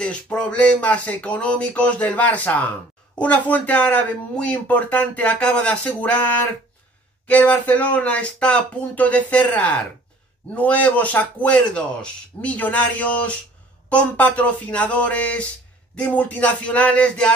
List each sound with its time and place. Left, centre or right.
0.0 s speech: centre